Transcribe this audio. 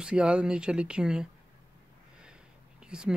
खसूसियात नीचे लिखी हुई हैं। इसमें।